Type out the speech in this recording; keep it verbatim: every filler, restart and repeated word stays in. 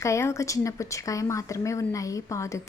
కాయ ఒక చిన్న పుచ్చకాయ మాత్రమే ఉన్నాయి పాదుకి.